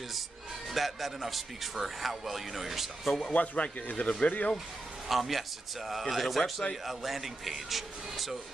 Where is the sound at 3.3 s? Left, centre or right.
Left.